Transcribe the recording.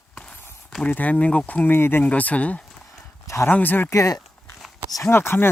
우리 대한민국 국민이 된 것을 자랑스럽게 생각하면.